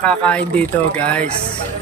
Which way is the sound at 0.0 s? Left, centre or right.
Centre.